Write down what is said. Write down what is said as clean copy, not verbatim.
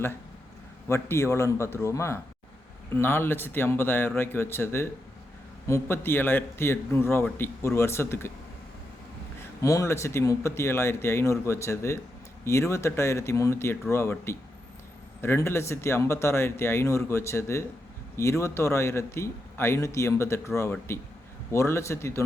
வட்டி எவ்வளோன்னு பார்த்துருவோமா? 4,50,000 ரூபாய்க்கு வச்சது 37,800 ரூவா வட்டி ஒரு வருஷத்துக்கு. 3,37,500க்கு வச்சது 28,308 ரூபா வட்டி. 2,56,500க்கு வச்சது 21,588 ரூபா வட்டி. ஒரு லட்சத்தி